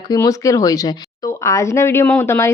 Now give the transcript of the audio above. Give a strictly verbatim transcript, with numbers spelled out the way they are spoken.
મુશ્કેલ હોય છે. તો આજના વિડીયોમાં હું તમારી